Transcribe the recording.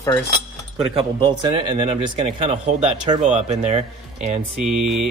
First, put a couple bolts in it, and then I'm just gonna kind of hold that turbo up in there and see